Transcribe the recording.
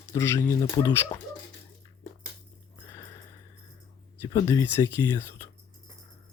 Дружині на подушку. Типа дивіться, який я тут.